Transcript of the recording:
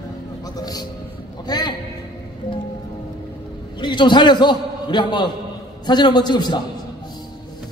오케이. 분위기 좀 살려서 우리 한번 사진 한번 찍읍시다.